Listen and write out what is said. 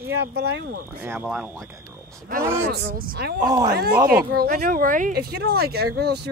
Yeah, but I want. Yeah, but I don't like egg rolls. I like egg rolls. I love them. I know, right? If you don't like egg rolls,